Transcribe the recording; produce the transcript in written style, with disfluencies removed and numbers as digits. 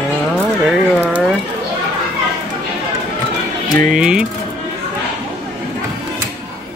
Oh, there you are. Three.